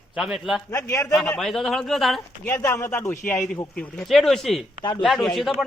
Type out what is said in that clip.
ચમ એટલા? ના, ઘેર જઈને. હબાઈ તો હળગ્યો તાણે. ઘેર જા, હમણાં તાર ડોશી આવી હતી હોકતી હોકતી. છે ડોશી? લે, તાર ડોશી. ડોશી તો પણ.